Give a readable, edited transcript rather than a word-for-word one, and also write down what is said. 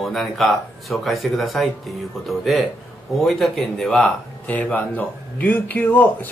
何か紹介してくださいっていうことで、大分県では定番の琉球を。